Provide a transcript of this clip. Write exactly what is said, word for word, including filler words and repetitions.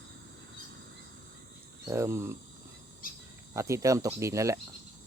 เริ่ม อาทิตย์เริ่มตกดินแล้วแหละ